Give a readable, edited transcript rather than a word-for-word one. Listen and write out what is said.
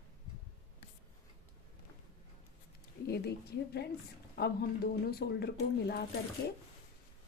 ये देखिए फ्रेंड्स, अब हम दोनों शोल्डर को मिला करके।